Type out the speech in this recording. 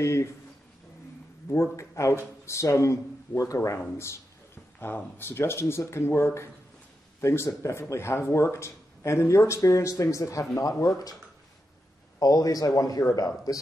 Work out some workarounds, suggestions that can work, things that definitely have worked, and in your experience, things that have not worked. All of these I want to hear about. This